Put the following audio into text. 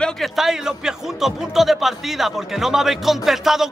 Veo que estáis los pies juntos, punto de partida, porque no me habéis contestado.